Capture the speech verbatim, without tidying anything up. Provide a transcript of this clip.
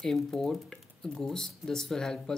Import goose. This will help us.